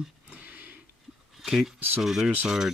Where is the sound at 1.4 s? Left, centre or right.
Centre.